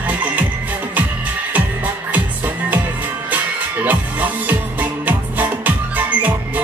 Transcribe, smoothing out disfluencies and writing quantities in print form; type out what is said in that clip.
Hãy cùng bên nhau Tây Bắc khi xuân về, lòng nhóm đưa mình đón nắng đón.